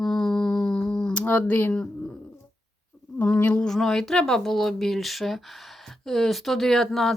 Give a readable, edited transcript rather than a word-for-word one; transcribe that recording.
Один, ну, мені лужного і треба було більше. 119.